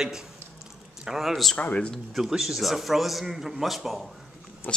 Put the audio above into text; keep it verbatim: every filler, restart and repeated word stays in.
Like, I don't know how to describe it. It's delicious It's a though. frozen mush ball. It's